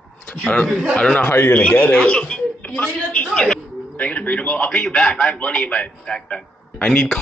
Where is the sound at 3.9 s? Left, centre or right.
Left.